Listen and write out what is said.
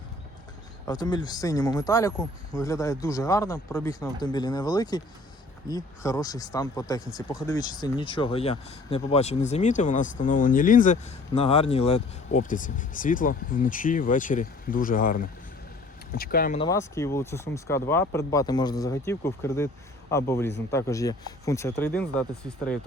Автомобіль в синьому металіку, виглядає дуже гарно, пробіг на автомобілі невеликий і хороший стан по техніці. По ходовій частині нічого я не побачив, не замітив. У нас встановлені лінзи на гарній LED оптиці. Світло вночі, ввечері дуже гарне. Чекаємо на вас, Київ, вулиця Сумська, 2. Придбати можна за готівку, в кредит або в лізинг. Також є функція трейд-ін, здати свій старий.